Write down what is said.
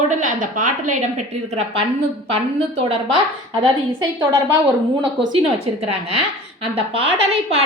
அந்த பாட்டில் இடம்பெற்றிருக்கிற பண்ணு தொடர்பாக, அதாவது இசை தொடர்பாக ஒரு 3 கொஸ்டின் வச்சுருக்கிறாங்க. அந்த பாடலை.